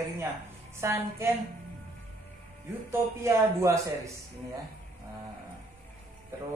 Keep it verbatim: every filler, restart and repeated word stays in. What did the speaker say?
Serinya Sanken Utopia dua series ini ya. Nah, terus.